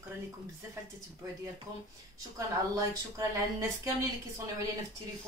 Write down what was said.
شكرا لكم بزاف على التتبع ديالكم، شكرا على ال like، شكرا على الناس كاملين اللي كيصونيو علينا في التليفون.